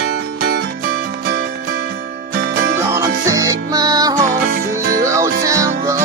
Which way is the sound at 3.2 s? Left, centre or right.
Centre.